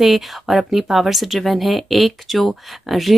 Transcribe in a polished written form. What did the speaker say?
से और अपनी पावर से ड्रिवन है। एक जो